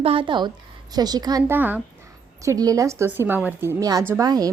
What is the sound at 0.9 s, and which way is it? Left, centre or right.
Speech, right.